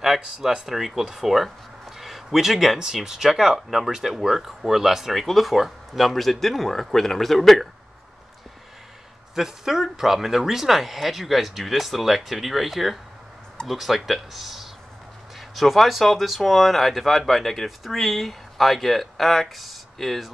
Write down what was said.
X less than or equal to 4, which again seems to check out. Numbers that work were less than or equal to 4. Numbers that didn't work were the numbers that were bigger. The third problem, and the reason I had you guys do this little activity right here, looks like this. So if I solve this one, I divide by negative 3, I get x is